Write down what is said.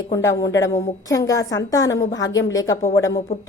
లేకుండా ఉండడము, ముఖ్యంగా సంతానము భాగ్యం లేకపోవడము, పుట్టి.